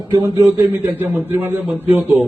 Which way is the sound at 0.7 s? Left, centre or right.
Right.